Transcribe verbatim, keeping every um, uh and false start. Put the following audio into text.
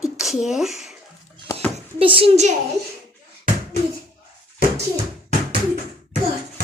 İki. Beşinci el. Bir, iki, üç, dört.